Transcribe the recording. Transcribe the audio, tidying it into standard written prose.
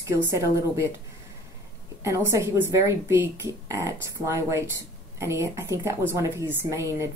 Skill set a little bit. And also he was very big at flyweight, and I think that was one of his main